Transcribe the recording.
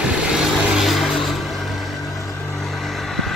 (no speech)